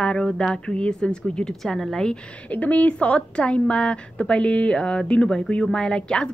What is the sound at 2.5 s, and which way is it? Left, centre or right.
A woman's voice, left.